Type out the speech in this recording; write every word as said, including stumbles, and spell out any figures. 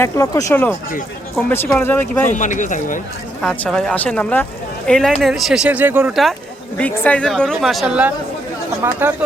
এক লক্ষ ষোলো। কম বেশি করা যাবে কি ভাই? মানে কেউ থাকবে ভাই। আচ্ছা ভাই, আসেন আমরা এই লাইনের শেষের যে গরুটা, বিগ সাইজের গরু মাশাল্লাহ, মাথা তো।